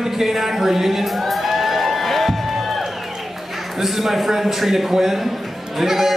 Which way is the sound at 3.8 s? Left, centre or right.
Centre.